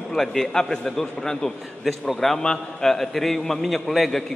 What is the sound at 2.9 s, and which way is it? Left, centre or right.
A man's voice, centre.